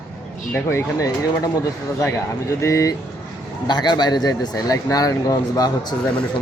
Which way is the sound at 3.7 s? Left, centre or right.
Left.